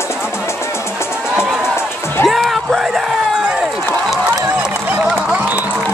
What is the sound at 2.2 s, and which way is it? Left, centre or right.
Run, centre.